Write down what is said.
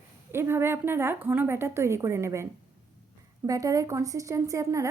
এভাবে আপনারা ঘন ব্যাটার তৈরি করে নেবেন। ব্যাটারের কনসিস্টেন্সি আপনারা